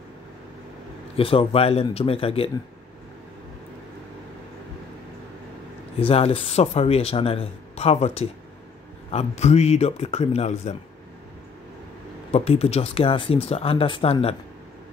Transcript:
You saw violent Jamaica getting. It's all the sufferation and the poverty a breed up the criminals them. But people just can't seem to understand that.